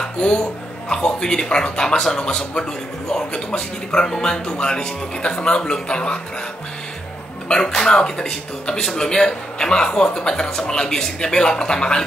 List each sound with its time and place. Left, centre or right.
0.0 s a sound: left
0.9 s speech: centre
7.4 s speech: centre